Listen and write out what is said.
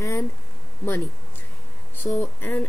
and money. So, and